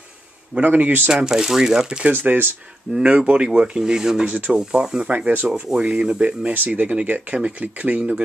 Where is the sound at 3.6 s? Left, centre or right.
Right.